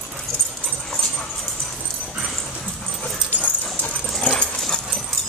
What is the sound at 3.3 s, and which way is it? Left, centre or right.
Dog, left.